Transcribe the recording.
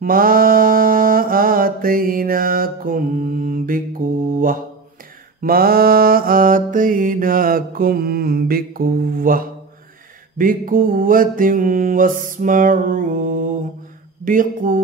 മാ ആതൈനാകും ബിഖുവ്വ, മാ ആതൈനാകും ബിഖുവ്വ, ബിഖുവ്വത്തിൻ വസ്മഉ.